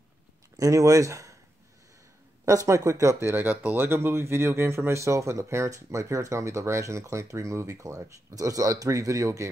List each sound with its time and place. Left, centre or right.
0.6 s speech: right
2.4 s speech: right
3.3 s speech: right
3.8 s speech: right